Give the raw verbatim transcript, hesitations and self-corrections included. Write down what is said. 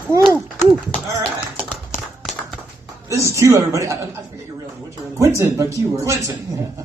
Woo! All right. This is Q, everybody. I, I forget your real name. What's your real name? Quinton, but Q works. Quinton.